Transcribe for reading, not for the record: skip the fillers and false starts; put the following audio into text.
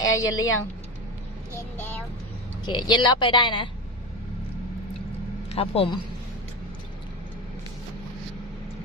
แอร์เย็นหรือยัง เย็นแล้ว โอเค เย็นแล้วไปได้นะ ครับผม